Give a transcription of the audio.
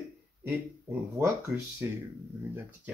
Et on voit que c'est une application.